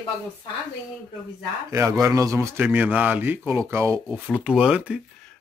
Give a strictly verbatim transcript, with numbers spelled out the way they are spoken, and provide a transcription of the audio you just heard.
Bagunçado, ainda improvisado. É, agora nós vamos terminar ali, colocar o, o flutuante.